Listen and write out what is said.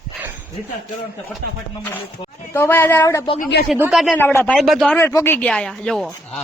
Recharge કરવાનું છે, ફટાફટ નંબર લખો. તો ભાઈ, અત્યારે આપણે પોગી ગયા છે દુકાને ને આપણા ભાઈ બધો હરવેર પોગી ગયા આયા, જુઓ.